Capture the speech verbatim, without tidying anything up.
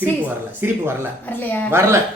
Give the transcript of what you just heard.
சிரிப்பு வரல, சிரிப்பு வரல. வரலையா? வரல.